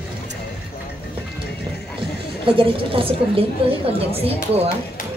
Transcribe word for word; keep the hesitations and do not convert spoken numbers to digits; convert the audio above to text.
Và giờ đây chúng ta sẽ cùng đến với phần nhận xét của.